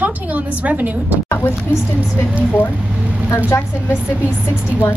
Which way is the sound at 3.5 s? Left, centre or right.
Left.